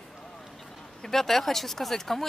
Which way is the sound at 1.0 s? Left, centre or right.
Centre.